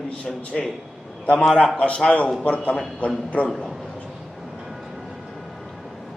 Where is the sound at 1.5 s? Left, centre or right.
Left.